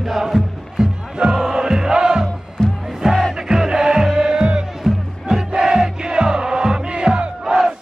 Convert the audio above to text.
それを見せてくれ。無敵よ。